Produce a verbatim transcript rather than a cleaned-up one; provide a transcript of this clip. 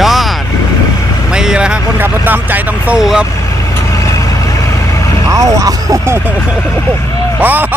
ยอด นี่แหละฮะคนขับรถดำใจต้องสู้ครับ เอาเอา พอ